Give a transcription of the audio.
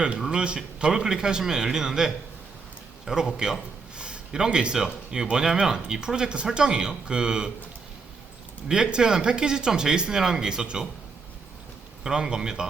더블 클릭하시면 열리는데, 자, 열어볼게요. 이런 게 있어요. 이게 뭐냐면 이 프로젝트 설정이에요. 그 React에는 package.json이라는 게 있었죠. 그런 겁니다.